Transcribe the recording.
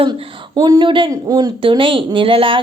உன்னுடன் உன் துணை நிழலாக.